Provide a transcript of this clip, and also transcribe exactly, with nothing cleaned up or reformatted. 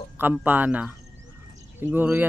Kampana. Siguro yan.